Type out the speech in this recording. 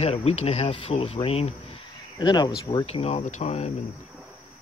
Had a week and a half full of rain, and then I was working all the time, and